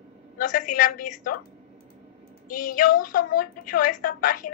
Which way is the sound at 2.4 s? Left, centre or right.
Left.